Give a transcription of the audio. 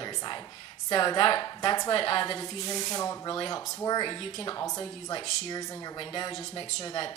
Side. So that's what the diffusion panel really helps for. You can also use like shears in your window. Just make sure that